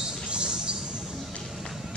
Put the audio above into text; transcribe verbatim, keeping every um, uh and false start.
(no speech)